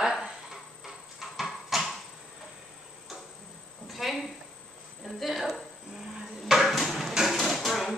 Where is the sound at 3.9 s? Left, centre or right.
Centre.